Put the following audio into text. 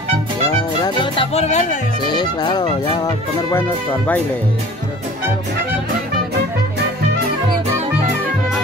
Ya, está por verde. Sí, claro, ya va a poner bueno esto al baile.